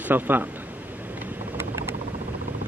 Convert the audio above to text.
Yourself up.